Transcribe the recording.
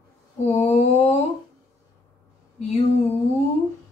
O U.